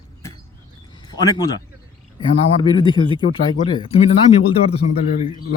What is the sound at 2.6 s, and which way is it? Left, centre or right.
A man's voice, centre.